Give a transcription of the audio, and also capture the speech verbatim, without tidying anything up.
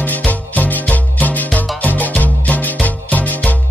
(no speech)